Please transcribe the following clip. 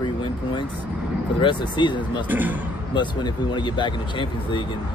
Win points for the rest of the season is must win if we want to get back in the Champions League. And